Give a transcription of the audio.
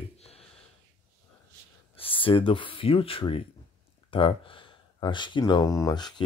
Ser do Future, tá? Acho que não, acho que